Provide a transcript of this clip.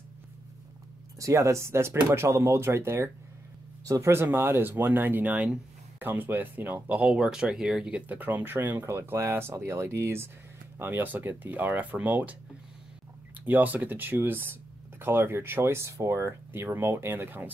So yeah, that's pretty much all the modes right there. So the Prizm mod is $199. Comes with, you know, the whole works right here. You get the chrome trim, acrylic glass, all the LEDs. You also get the RF remote. You also get to choose the color of your choice for the remote and the console.